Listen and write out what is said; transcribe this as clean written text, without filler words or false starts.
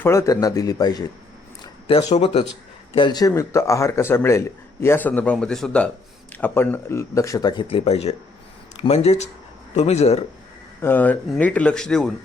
फळं त्यांना दिली पाहिजेत. त्यासोबतच कॅल्शियमयुक्त आहार कसा मिळेल या संदर्भामध्ये सुद्धा आपण दक्षता घेतली पाहिजे. म्हणजेच तुम्ही जर नीट लक्ष देऊन.